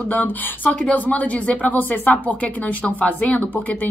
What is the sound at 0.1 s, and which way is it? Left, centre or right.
A woman's voice, left.